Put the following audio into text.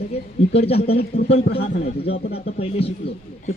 इकडच्या हाताने कृपण प्रहार हाणायचे, जो आपण आता पहिले शिकलो. ते.